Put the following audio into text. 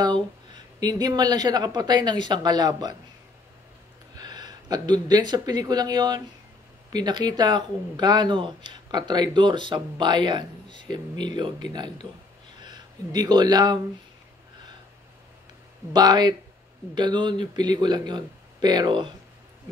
Hindi man lang siya nakapatay ng isang kalaban. At doon din sa pelikulang yon, pinakita kung gaano katraidor sa bayan si Emilio Aguinaldo. Hindi ko alam bakit ganun yung pelikulang yon, pero